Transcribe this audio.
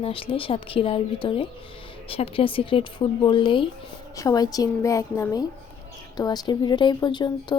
আসলে সাতক্ষীরার ভিতরে সাতক্ষীরা সিক্রেট ফুড বললেই সবাই চিনবে এক নামেই। তো আজকের ভিডিওটা এই পর্যন্ত।